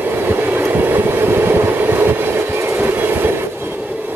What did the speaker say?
(no speech)